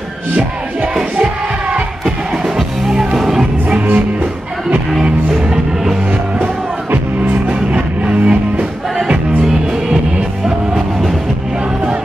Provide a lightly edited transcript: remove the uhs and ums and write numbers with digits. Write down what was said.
Yeah, yeah, yeah. It only takes you a minute to show. But you ain't got nothing but an empty soul.